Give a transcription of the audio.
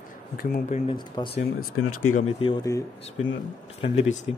क्योंकि मुंबई इंडियंस के पास स्पिनर की कमी थी और ये spinner friendly pitch थी।